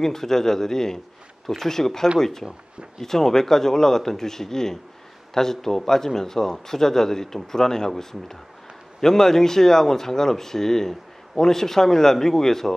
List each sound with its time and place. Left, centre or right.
0.0 s speech: centre